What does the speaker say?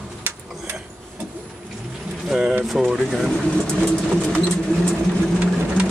Forward again.